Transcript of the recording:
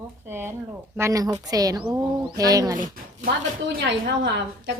600,000 ลูก บานหนึ่ง 600,000 โอ้ แพงอะดิ บานประตูใหญ่เฮาหาจัก